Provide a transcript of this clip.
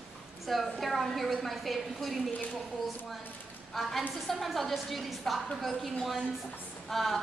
So they're on here with my favorite, including the April Fool's one. And so sometimes I'll just do these thought-provoking ones.